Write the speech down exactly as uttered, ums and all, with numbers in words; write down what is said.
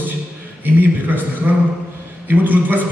Имеем прекрасный храм. И вот уже двадцать.